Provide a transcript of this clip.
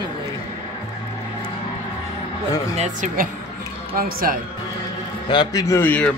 What, and that's the wrong side. Happy New Year.